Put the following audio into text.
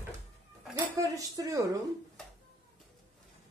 Ve karıştırıyorum.